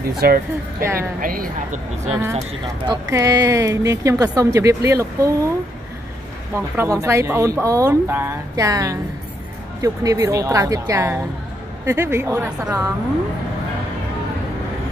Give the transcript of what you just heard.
Dessert. I ate half the dessert. It's actually not bad. Okay នាងខ្ញុំក៏សូមជម្រាបលាលោកពូបងប្រុសបងស្រីប្អូនប្អូនចាជួបគ្នាវីដេអូក្រោយទៀតចាវីដេអូរ៉ាស្រង់។